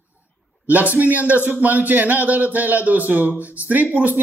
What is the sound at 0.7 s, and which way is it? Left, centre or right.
A man's voice, right.